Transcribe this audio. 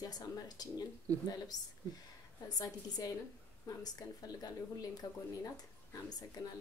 ያሳመረችኝን በልብስ ጸዲ ዲዛይንን ማመስገን እፈልጋለሁ። ሁሌም ከጎኔ ናት። አመሰግናለሁ።